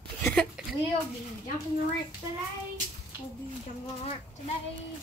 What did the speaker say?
We'll be jumping the ramp today. We'll be jumping the ramp today.